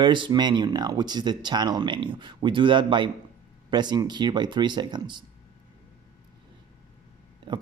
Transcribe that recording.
First menu now, which is the channel menu. We do that by pressing here by 3 seconds.